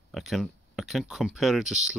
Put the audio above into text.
I can compare it.